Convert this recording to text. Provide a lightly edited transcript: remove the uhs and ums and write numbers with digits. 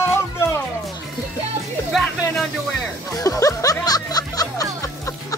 Oh no! Batman underwear!